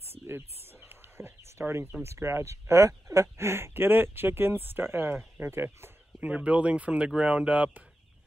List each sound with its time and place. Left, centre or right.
0.3 s a sound: right
2.0 s speech: right
6.2 s speech: centre